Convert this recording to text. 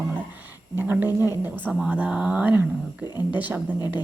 എന്നെ കണ്ടു കഴിഞ്ഞാൽ എന്നെ സമാധാനമാണ് അവർക്ക്. എന്റെ ശബ്ദം കേട്ട്.